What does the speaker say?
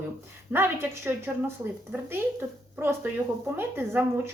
Навіть якщо чорнослив твердий, то просто його помити, замочити.